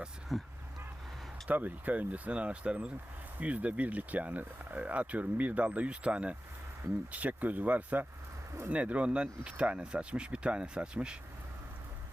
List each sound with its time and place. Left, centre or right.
0.3 s speech: centre
1.5 s speech: right